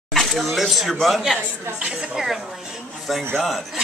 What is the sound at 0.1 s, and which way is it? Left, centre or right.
A woman's voice, centre.